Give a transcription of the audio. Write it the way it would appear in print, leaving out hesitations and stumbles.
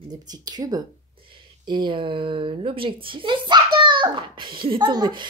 Des petits cubes. Et l'objectif... Le château. Il est tombé.